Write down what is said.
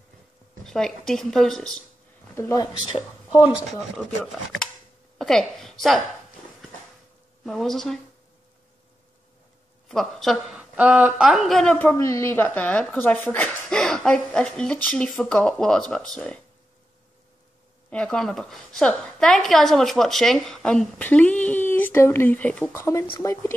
It's like decomposes. The light is too. Hold on a second, I'll be right back. Okay, so what was I saying? Forgot. So, I'm gonna probably leave that there because I forgot. I literally forgot what I was about to say. Yeah, I can't remember. So, thank you guys so much for watching, and please don't leave hateful comments on my video.